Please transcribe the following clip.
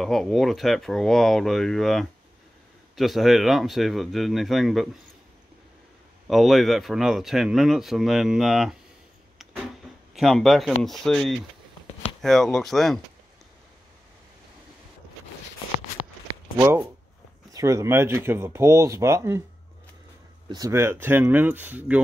Hot water tap for a while to just to heat it up and see if it did anything, but I'll leave that for another 10 minutes and then come back and see how it looks then. Well, through the magic of the pause button, it's about 10 minutes gone.